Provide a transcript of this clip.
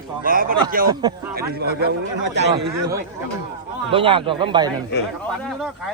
บ่ได้เกี่ยว อันนี้บอกเดี๋ยวมาใจนี่ซื่อ บ่ยากดอกลำใบนั่น